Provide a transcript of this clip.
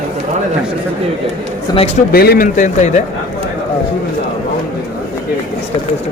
Sir, next ಬೇಲಿ ಮೆಂತೆ ಅಂತ ಇದೆ. Step by step.